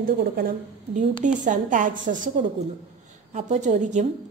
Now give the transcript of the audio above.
എന്ത് കൊടുക്കണം? Duties and taxes കൊടുക്കുന്നു. അപ്പോൾ ചോദിക്കും.